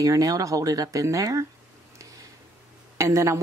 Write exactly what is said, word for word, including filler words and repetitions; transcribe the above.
Fingernail to hold it up in there. And then I'm